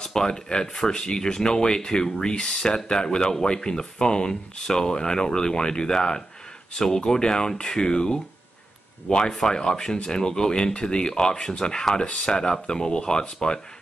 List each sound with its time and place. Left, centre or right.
0.0 s speech: left
9.1 s speech: left
9.5 s speech: left